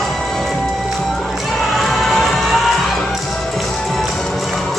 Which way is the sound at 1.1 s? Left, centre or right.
Centre.